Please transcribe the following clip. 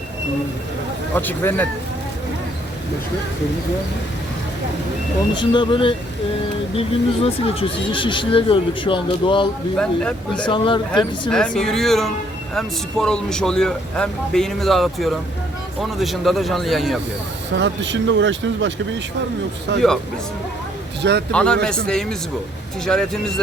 Açık ve net. Başka sorumuz var mı? Onun dışında böyle bir gününüz nasıl geçiyor? Sizi Şişli'de gördük şu anda. Doğal bir Ben hep böyle insanlar tepkisi hem nasıl? yürüyorum, hem spor olmuş oluyor, hem beynimi dağıtıyorum. Onun dışında da canlı yayın yapıyorum. Sanat dışında uğraştığınız başka bir iş var mı yoksa sadece Yok, bizim ticarette mi ana uğraştığınız? mesleğimiz bu. Ticaretimiz de.